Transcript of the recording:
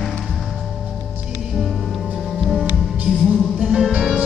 Que vontade.